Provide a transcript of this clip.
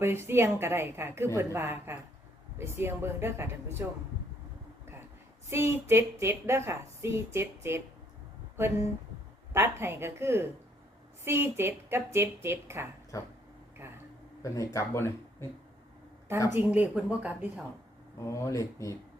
ไปเสี่ยงก็ได้ค่ะ คือเพิ่นว่าค่ะ ไปเสี่ยงเบิ่งเด้อค่ะท่านผู้ชมค่ะ 477เด้อค่ะ 477เพิ่นตัดให้ก็คือ 47 กับ 77 ค่ะ ครับ ค่ะ เพิ่นให้กลับบ่เนี่ย ตามจริงเลขเพิ่นบ่กลับเดิเฒ่า อ๋อเลขนี่